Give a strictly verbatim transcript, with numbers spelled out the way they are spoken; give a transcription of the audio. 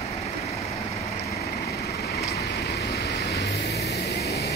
(no speech)